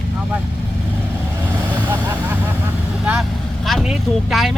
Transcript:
เอาไป นะคันนี้ถูกใจ